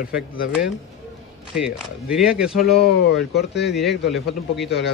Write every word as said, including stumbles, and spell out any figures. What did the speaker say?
Perfecto también. Sí, diría que solo el corte directo, le falta un poquito de